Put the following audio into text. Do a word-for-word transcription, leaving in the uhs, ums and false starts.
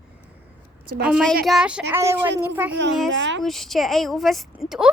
Zobaczcie, Oh my gosh, tak- tak to w ale ładnie środku pachnie. wygląda. Spójrzcie, ej, u was, u.